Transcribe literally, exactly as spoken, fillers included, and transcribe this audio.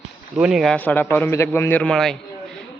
दोन्ही गाय सडा पारुंबीत एकदम निर्मळ आहे.